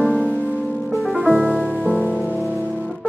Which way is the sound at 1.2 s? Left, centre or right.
Centre.